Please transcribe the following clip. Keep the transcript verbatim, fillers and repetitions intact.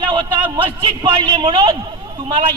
होता मस्जिद पाडली म्हणून तुम्हाला.